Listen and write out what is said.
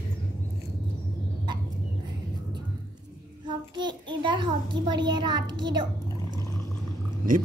Hockey, इधर hockey पड़ी है रात की दो। नहीं।